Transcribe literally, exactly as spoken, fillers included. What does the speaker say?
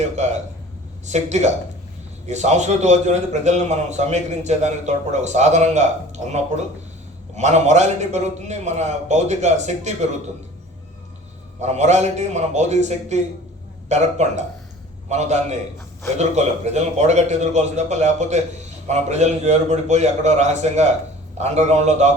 ఒక శక్తిగా ఈ సాంస్కృతికోద్యమం అనేది ప్రజలను మనం సమీకరించేదానికి తోడ్పడే ఒక సాధనంగా ఉన్నప్పుడు మన మొరాలిటీ పెరుగుతుంది, మన భౌతిక శక్తి పెరుగుతుంది. మన మొరాలిటీ, మన భౌతిక శక్తి పెరగకుండా మనం దాన్ని ఎదుర్కోలేం. ప్రజలను కూడగట్టి ఎదుర్కోవాల్సింది తప్ప, లేకపోతే మన ప్రజల నుంచి వేరుపడిపోయి ఎక్కడో రహస్యంగా అండర్ గ్రౌండ్లో దాక్కు.